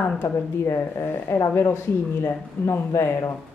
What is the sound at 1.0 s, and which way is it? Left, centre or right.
Speech, left.